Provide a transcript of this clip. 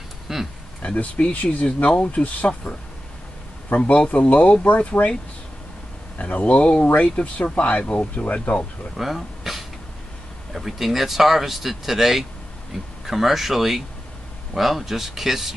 And the species is known to suffer from both a low birth rate and a low rate of survival to adulthood. Well, everything that's harvested today commercially, well, just kiss.